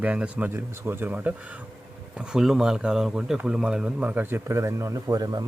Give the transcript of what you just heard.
Bangles మధ్యలో వేసుకోవచ్చు అనమాట. ఫుల్ మాల కావాలనుకుంటే ఫుల్ మాల అనేది మనకు అక్కడ చెప్పే కదా, అన్నీ ఉన్నాయి. 4 mm.